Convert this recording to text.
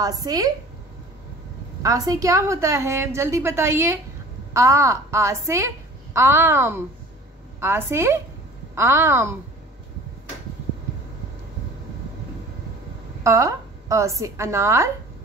आ से क्या होता है? जल्दी बताइए। आ से आम, आ से आम। अ से अनार।